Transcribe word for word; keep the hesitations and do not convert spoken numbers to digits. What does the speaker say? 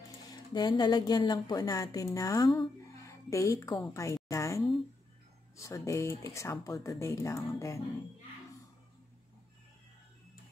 Then, lalagyan lang po natin ng date kung kailan. So, date, example today lang. Then,